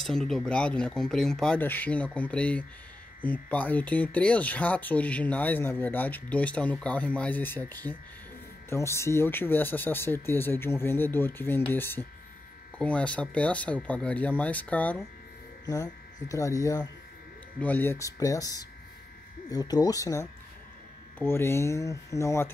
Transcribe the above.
Gastando dobrado, né? Comprei um par da China, comprei um par, eu tenho três jatos originais, na verdade, dois estão no carro e mais esse aqui. Então, se eu tivesse essa certeza de um vendedor que vendesse com essa peça, eu pagaria mais caro, né? E traria do AliExpress. Eu trouxe, né? Porém, não.